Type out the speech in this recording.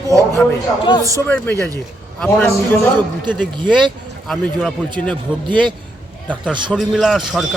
ভাবে উৎসবের মেজাজে আপনার নিজ নিজ বুথেতে গিয়ে আপনি জোড়াফুল চিহ্নে ভোট দিয়ে ডাক্তার শর্মিলা সরকার।